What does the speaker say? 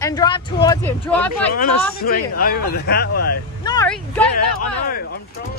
And drive towards him. Drive like I'm trying to swing over that way. No, go that way. I know. I'm trying.